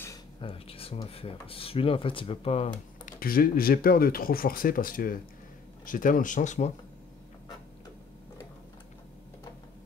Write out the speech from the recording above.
Alors, qu'est-ce qu'on va faire? Celui-là, en fait, il veut pas... Puis j'ai peur de trop forcer parce que j'ai tellement de chance, moi.